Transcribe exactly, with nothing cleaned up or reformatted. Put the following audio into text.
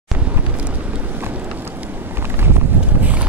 (no speech)